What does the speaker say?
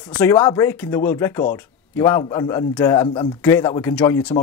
So you are breaking the world record. You are, and I'm great that we can join you tomorrow.